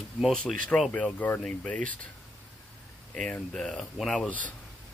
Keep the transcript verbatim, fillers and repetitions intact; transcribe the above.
Mostly straw bale gardening based. And uh, when I was